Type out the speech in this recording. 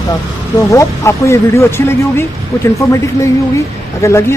तो होप आपको ये वीडियो अच्छी लगी होगी, कुछ इन्फॉर्मेटिव लगी होगी। अगर लगी।